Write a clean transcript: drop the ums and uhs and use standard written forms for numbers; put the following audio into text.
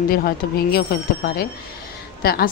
মন্দির হয়তো ভেঙেও ফেলতে পারে। তা।